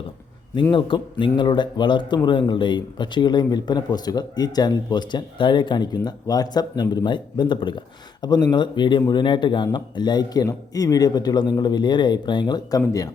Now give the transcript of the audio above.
നിങ്ങൾക്കും നിങ്ങളുടെ വളർത്തുമൃഗങ്ങളുടെയും പക്ഷികളുടെയും വിൽപ്പന പോസ്റ്റുകൾ ഈ ചാനൽ പോസ്റ്റ് ചെയ്യാൻ താഴെ കാണിക്കുന്ന വാട്സാപ്പ് നമ്പരുമായി ബന്ധപ്പെടുക. അപ്പോൾ നിങ്ങൾ വീഡിയോ മുഴുവനായിട്ട് കാണണം, ലൈക്ക് ചെയ്യണം. ഈ വീഡിയോ പറ്റിയുള്ള നിങ്ങളുടെ വിലയേറിയ അഭിപ്രായങ്ങൾ കമൻറ്റ് ചെയ്യണം.